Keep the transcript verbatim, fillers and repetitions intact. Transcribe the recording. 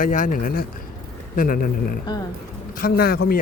รยานอย่างนั้นน่ะนั่นน่ะนั่นน่ะนั่นน่ะ อ่า ข้างหน้าเขามี